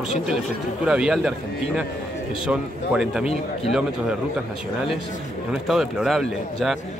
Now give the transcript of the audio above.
De la infraestructura vial de Argentina, que son 40.000 kilómetros de rutas nacionales, en un estado deplorable. Ya.